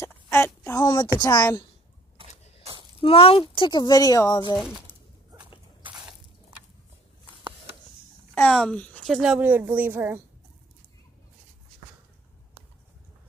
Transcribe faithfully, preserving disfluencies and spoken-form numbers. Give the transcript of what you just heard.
At home at the time. Mom took a video of it. Um, because nobody would believe her.